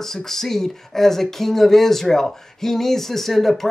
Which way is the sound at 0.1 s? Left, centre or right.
Centre.